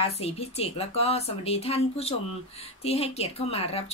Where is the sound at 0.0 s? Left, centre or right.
Centre.